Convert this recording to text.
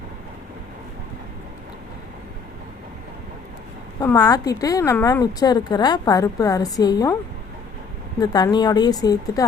இப்போ மாற்றிட்டு நம்ம மிச்சம் இருக்கிற பருப்பு அரிசியையும் இந்த தண்ணியோடையே சேர்த்துட்டு.